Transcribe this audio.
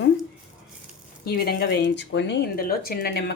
ఈ విధంగా వేయించుకొని ఇందులో చిన్న నిమ్మ.